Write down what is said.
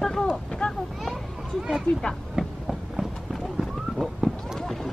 カホカホ、チータチータ。お。